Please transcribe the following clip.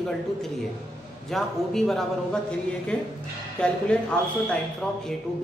Equal to 3a, जहाँ OB बराबर होगा 3a के। Calculate also time from A to।